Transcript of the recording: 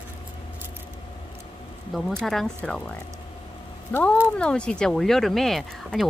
너무 사랑스러워요. 너무너무 진짜 올여름에, 아니.